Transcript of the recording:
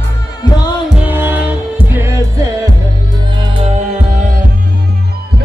Nawr ngar byaerdzae.